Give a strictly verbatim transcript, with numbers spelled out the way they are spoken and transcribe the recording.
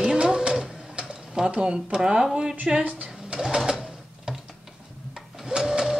Потом правую часть.